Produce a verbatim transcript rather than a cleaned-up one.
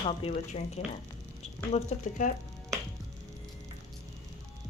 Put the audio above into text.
Help you with drinking it. Lift up the cup.